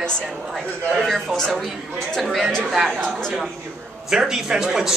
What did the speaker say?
And like fearful, so we took advantage of that and took it to them. Their defense played.